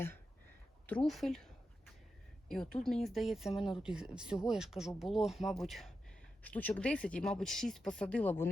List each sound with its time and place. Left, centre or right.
0.9 s speech: centre
2.5 s speech: centre